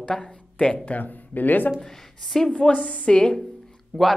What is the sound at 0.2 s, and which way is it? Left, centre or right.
Speech, left.